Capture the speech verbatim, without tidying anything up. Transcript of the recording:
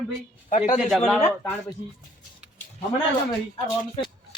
ભાઈ, એક છે ઝઘડાળો, તાણ પછી હમણાં જ નહીં. આ રોમસે.